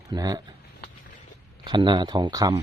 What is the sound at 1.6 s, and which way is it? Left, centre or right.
Speech, centre.